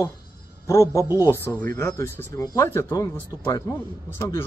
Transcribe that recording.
про баблосовый, да, то есть если ему платят, то он выступает. Ну, на самом деле,